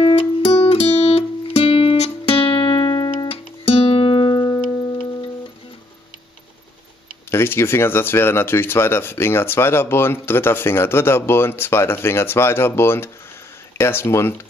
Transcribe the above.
Der richtige Fingersatz wäre natürlich zweiter Finger, zweiter Bund, dritter Finger, dritter Bund, zweiter Finger, zweiter Bund, ersten Bund.